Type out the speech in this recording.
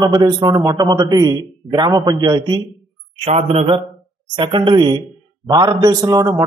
ఆంధ్రప్రదేశ్లోని మొట్టమొదటి గ్రామ పంచాయతీ షాద్నగర్. సెకండ్ది భారతదేశంలోని.